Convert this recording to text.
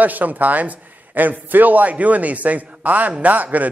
Sometimes and feel like doing these things. I'm not going to